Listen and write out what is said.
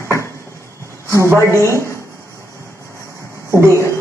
Buddy Dale.